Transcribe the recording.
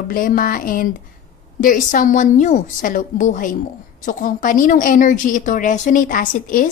Problema and there is someone new sa buhay mo. So kung kaninong energy ito, resonate as it is.